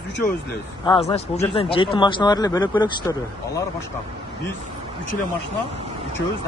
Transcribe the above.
Үчөөбүз элебиз. А, значит, бул жерден жети машина бар эле, бөлөк бөлөксүздөрбү? Алар башка. Биз үч эле машина, үчөөбүз.